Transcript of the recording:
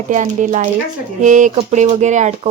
आणलेलं आहे. हे कपडे वगैरे.